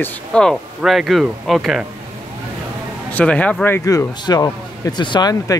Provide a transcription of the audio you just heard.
Oh, ragu, okay. So they have ragu, so it's a sign that they